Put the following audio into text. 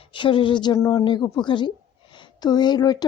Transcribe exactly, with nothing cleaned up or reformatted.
শরীরের জন্য অনেক উপকারী। তো এই লইট্টা।